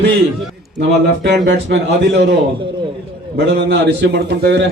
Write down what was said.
ನಮ್ಮ left hand batsman Adil ಅವರು medal ಅನ್ನ ರಿಸೀವ್ ಮಾಡ್ಕೊಂತಾ ಇದ್ದಾರೆ.